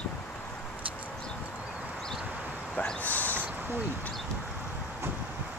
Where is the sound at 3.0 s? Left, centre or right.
Left.